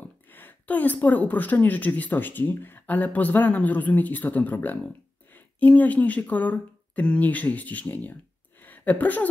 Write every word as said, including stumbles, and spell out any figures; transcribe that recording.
To jest spore uproszczenie rzeczywistości, ale pozwala nam zrozumieć istotę problemu. Im jaśniejszy kolor, tym mniejsze jest ciśnienie. Proszę.